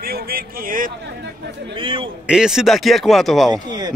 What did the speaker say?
1.000, 1.500, 1.000. Esse daqui é quanto, Val?